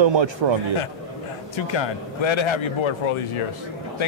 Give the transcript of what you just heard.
Much from you. Too kind. Glad to have you aboard for all these years.